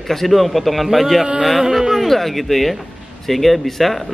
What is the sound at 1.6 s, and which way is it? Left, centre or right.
Speech, centre.